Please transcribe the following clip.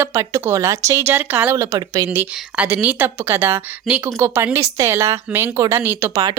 పట్టుకోలా చేయి జారి కాలువలో పడిపోయింది. అది నీ తప్పు కదా, నీకు ఇంకో పండిస్తే ఎలా, మేం కూడా నీతో పాటు.